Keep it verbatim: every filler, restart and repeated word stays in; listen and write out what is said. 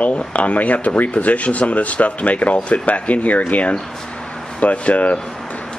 I may have to reposition some of this stuff to make it all fit back in here again, but uh,